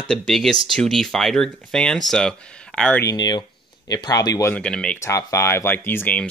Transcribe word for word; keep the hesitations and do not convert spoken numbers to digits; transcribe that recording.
The biggest two D fighter fan, so I already knew it probably wasn't gonna make top five. Like, these games